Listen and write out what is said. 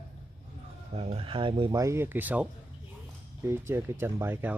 Khoảng hai mươi mấy cây số. Cái trần bay cao.